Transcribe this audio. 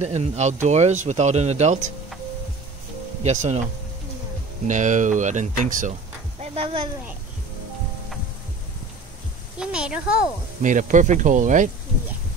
In outdoors without an adult? Yes or no? No. No, I didn't think so. Wait, wait, wait, wait. You made a hole. Made a perfect hole, right? Yeah.